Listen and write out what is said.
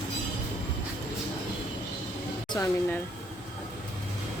Swaminarayan.